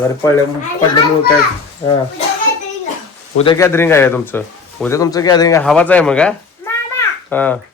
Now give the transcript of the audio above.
अरे पडल्यामुळे काय? हा, उद्या गॅदरिंग आहे तुमचं. उद्या तुमचं गॅदरिंग आहे, हवाच आहे मग. हा हा.